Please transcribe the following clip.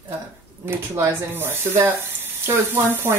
neutralize anymore. So that shows 1.